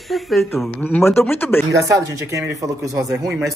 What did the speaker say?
Perfeito, mandou muito bem. Engraçado, gente, é que a Emily falou que os rosa é ruim, mas